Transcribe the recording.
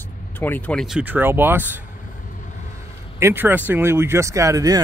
2022 Trail Boss. Interestingly, we just got it in.